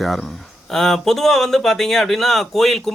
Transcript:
பொதுவாக வந்து பார்த்தீங்க அப்படின்னா கோயில்.